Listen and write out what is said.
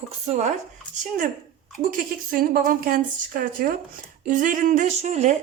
Kokusu var. Şimdi bu kekik suyunu babam kendisi çıkartıyor. Üzerinde şöyle.